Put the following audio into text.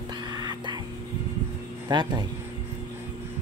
Tatay. Tatay.